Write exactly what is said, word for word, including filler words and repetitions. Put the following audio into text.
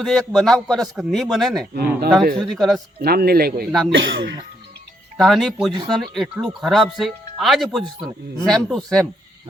એક બનાવ કદાચ નહીં બને ને ત્યાં સુધી કદાચ નામ નહીં લે કોઈ. નામ નહીં લે. ત્યાંની પોઝિશન એટલું ખરાબ છે, આ જ position same to same.